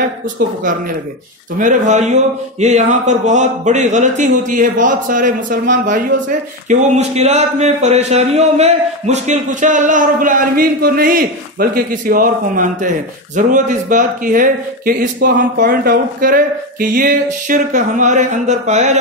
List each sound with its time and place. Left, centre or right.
0.4 s speech: right
1.6 s speech: right